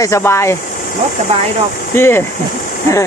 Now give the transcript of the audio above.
สบาย บ่สบายดอก พี่